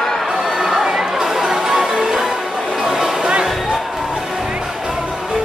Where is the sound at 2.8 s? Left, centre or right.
Right.